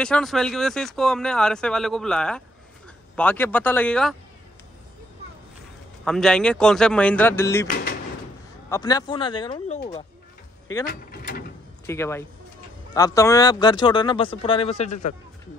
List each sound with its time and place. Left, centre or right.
0.0 s speech: centre
6.0 s speech: centre
8.6 s speech: centre
10.9 s speech: left
11.8 s speech: centre; by 15.1 s left